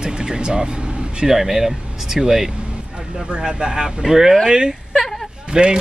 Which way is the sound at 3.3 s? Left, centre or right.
Right.